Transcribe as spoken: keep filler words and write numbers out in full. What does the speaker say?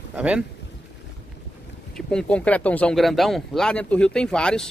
Tá vendo? Tipo um concretãozão grandão. Lá dentro do rio tem vários.